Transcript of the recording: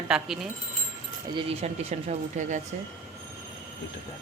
ডাকিনি। এই যে রিশান টিশান সব উঠে গেছে।